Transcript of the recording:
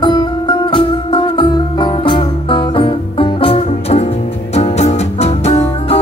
(no speech)